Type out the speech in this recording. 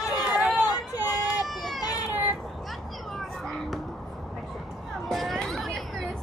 Watch it. Feel better.